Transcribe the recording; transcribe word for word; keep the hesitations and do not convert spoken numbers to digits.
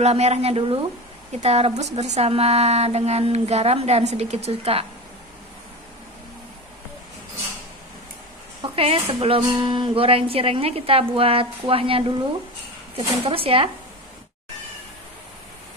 Gula merahnya dulu, kita rebus bersama dengan garam dan sedikit cuka. Oke, sebelum goreng cirengnya kita buat kuahnya dulu. Ikutin terus ya.